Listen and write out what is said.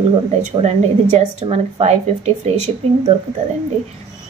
ఉంటాయి చూడండి. ఇది జస్ట్ మనకి 550 ఫ్రీ షిప్పింగ్ దొరుకుతుందండి.